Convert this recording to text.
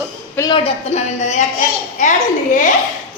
పిల్లోడు చెప్తున్నానండి. ఏడుంది?